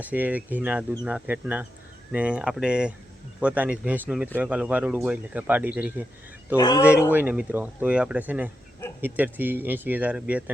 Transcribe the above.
છે ઘીના, દૂધના, ફેટના. ને આપણે પોતાની જ ભેંસનું મિત્રો એકાલું વારોડું હોય, એટલે કે પાડી તરીકે તો ઉધેરું હોય ને મિત્રો, તો એ આપણે છે ને 70થી 80 હજાર, 2-3.